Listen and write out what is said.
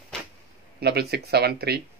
6673.